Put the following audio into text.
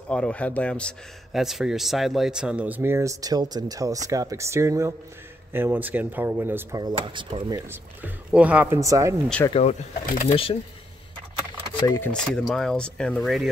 Auto headlamps. That's for your side lights on those mirrors, tilt and telescopic steering wheel. And once again, power windows, power locks, power mirrors. We'll hop inside and check out the ignition so you can see the miles and the radio.